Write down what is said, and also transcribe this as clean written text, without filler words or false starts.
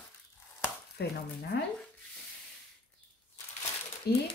Fenomenal. Y